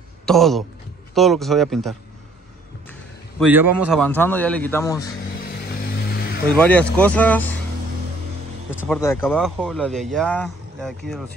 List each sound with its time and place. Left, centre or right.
0.2 s speech: centre
3.3 s speech: centre
5.4 s vehicle: left
6.6 s speech: centre
8.8 s speech: centre